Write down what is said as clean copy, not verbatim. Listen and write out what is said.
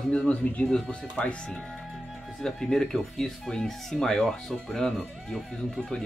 As mesmas medidas você faz sim. Inclusive a primeira que eu fiz foi em Si maior soprano e eu fiz um tutorial.